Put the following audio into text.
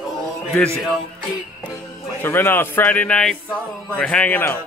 Visit. So right now it's Friday night. We're hanging out.